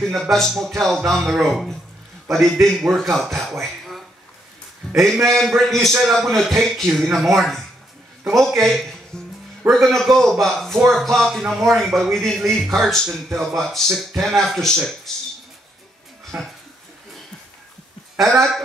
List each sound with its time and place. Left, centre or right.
0.0 s speech: centre
4.8 s a sound: centre
5.2 s speech: centre
9.1 s music: centre
9.7 s speech: centre
15.1 s a sound: centre
16.3 s speech: centre
18.2 s speech: centre